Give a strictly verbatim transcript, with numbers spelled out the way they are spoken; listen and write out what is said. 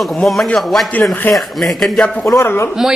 Moom ma ngi wax wàcc leen xeex, mais kenn jàpp ko. Lu waral lool? Mooy.